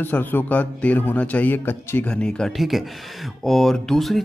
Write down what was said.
सरसों का तेल होना चाहिए, कच्ची घनी का, ठीक है। और दूसरी